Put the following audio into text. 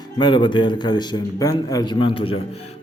Merhaba değerli kardeşlerim, ben Ercüment Hoca.